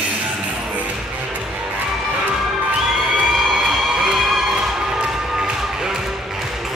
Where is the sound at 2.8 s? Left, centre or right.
Centre.